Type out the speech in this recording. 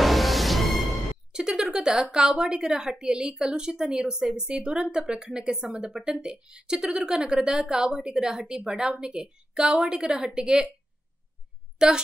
ಚಿತ್ರದುರ್ಗದ ಕಾವಾಡಿಗರಹಟ್ಟಿಯಲ್ಲಿ ಕಲುಷಿತ ನೀರು ಸೇವಿಸಿ ದುರಂತ ಪ್ರಕರಣಕ್ಕೆ ಸಂಬಂಧಪಟ್ಟಂತೆ ಚಿತ್ರದುರ್ಗ ನಗರದ ಕಾವಾಡಿಗರಹಟ್ಟಿ ಬಡಾವಣೆಗೆ ಕಾವಾಡಿಗರಹಟ್ಟಿಗೆ.